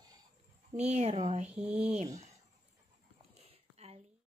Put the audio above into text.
Nirrohim.